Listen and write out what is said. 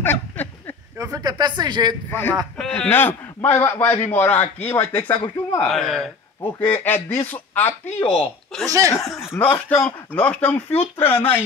Eu fico até sem jeito de falar. Não, mas vai vir morar aqui, vai ter que se acostumar. É. Porque é disso a pior. Oxê! Nós estamos filtrando ainda.